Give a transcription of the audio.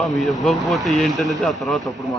ఇవ్వకపోతే ఏంటనేది ఆ తర్వాత అప్పుడు.